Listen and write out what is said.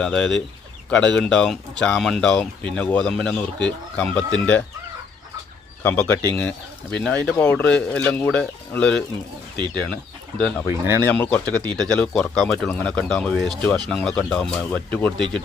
അതായത് കടകുണ്ടാവും, ചാമുണ്ടാവും, പിന്നെ ഗോതമ്പിന്റെ നുറുക്ക്, കമ്പത്തിന്റെ കമ്പക്കട്ടിങ്, പിന്നെ അതിന്റെ പൗഡർ എല്ലാം കൂടെ ഉള്ളൊരു തീറ്റയാണ് ഇത്. അപ്പോൾ ഇങ്ങനെയാണ് നമ്മൾ കുറച്ചൊക്കെ തീറ്റ ചിലവ് കുറക്കാൻ പറ്റുള്ളൂ. ഇങ്ങനെയൊക്കെ ഉണ്ടാകുമ്പോൾ വേസ്റ്റ് ഭക്ഷണങ്ങളൊക്കെ ഉണ്ടാകുമ്പോൾ വറ്റ് കൊടുത്തിട്ട്.